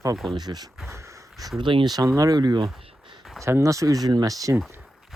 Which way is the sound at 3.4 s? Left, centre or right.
Right.